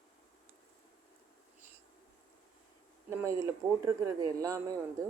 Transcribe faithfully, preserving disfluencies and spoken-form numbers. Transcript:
நம்ம இதில் போட்டிருக்கிறது எல்லாமே வந்து.